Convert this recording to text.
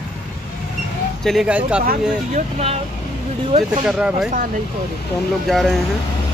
चलिए गाइस, काफ़ी ये जिद कर रहा है भाई, तो हम लोग जा रहे हैं।